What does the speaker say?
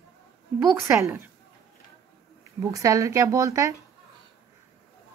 Book seller. Book seller क्या बोलता है?